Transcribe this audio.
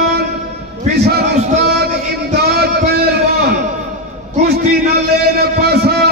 पिसर उस्ताद इमदाद पहलवान। कुश्ती न ले न पासा।